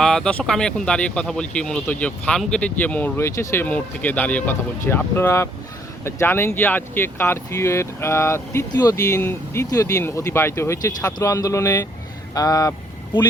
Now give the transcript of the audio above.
দর্শক, আমি এখন দাঁড়িয়ে কথা বলছি মূলত যে ফার্মগেটের যে মোড় রয়েছে সেই মোড় থেকে দাঁড়িয়ে কথা বলছি। আপনারা জানেন যে আজকে কারফিউয়ের দ্বিতীয় দিন অতিবাহিত হয়েছে। ছাত্র আন্দোলনে পুলিশ।